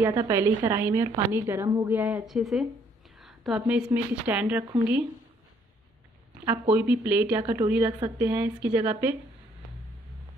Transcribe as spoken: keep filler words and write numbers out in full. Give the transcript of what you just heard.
दिया था पहले ही कढ़ाई में और पानी गर्म हो गया है अच्छे से। तो अब मैं इसमें एक स्टैंड रखूँगी। आप कोई भी प्लेट या कटोरी रख सकते हैं इसकी जगह पे।